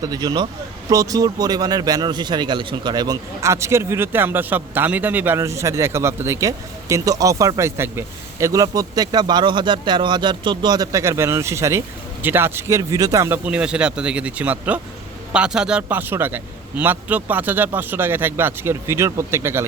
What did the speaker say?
আপনাদের জন্য প্রচুর পরিমাণের বেনারসি শাড়ি কালেকশন করা এবং আজকের ভিডিওতে আমরা সব দামি দামি বেনারসি শাড়ি দেখাবো আপনাদেরকে, কিন্তু অফার প্রাইস থাকবে। এগুলো প্রত্যেকটা 12,000, 13,000, 14,000 টাকার বেনারসি শাড়ি, যেটা আজকের ভিডিওতে আমরা পূর্ণিমা শাড়ি আপনাদেরকে দিচ্ছি মাত্র 5,500 টাকায়। মাত্র 5,500 টাকায় থাকবে আজকের ভিডিওর প্রত্যেকটা কালেকশন।